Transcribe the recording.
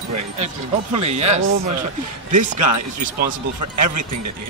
Great. Hopefully, yes. Oh my God. This guy is responsible for everything that you